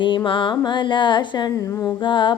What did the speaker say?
Mamala Shanmukha.